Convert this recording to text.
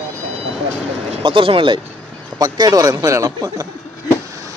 10 വർഷം മേളിലായി. പക്കയായിട്ട് പറയുന്നു മലയാളം.